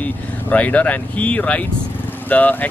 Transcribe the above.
rider, and he rides the